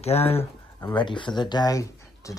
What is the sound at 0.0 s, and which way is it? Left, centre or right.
Speech, left.